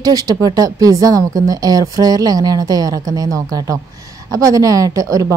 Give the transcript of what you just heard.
ഏറ്റവും ഇഷ്ടപ്പെട്ട പിസ്സ നമുക്കിന്ന് എയർ ഫ്രയറിൽ എങ്ങനെയാണ് തയ്യാറാക്കുന്നതെന്ന് നോക്കാം കേട്ടോ. അപ്പോൾ അതിനായിട്ട് ഒരു